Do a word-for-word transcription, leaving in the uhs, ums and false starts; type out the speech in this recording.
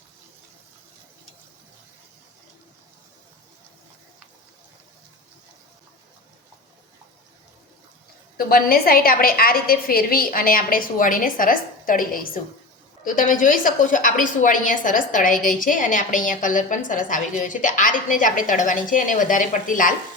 તો બંને સાઈડ આપણે આ રીતે ફેરવી અને આપણે સુવાળીને સરસ તળી લઈશું. તો તમે જોઈ શકો છો, આપણી સુવાળી અહીંયા સરસ તળાઈ ગઈ છે અને આપણે અહીંયા કલર પણ સરસ આવી ગયો છે. તો આ રીતને જ આપણે તળવાની છે અને વધારે પડતી લાલ.